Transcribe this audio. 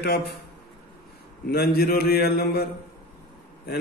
Of non-zero real number.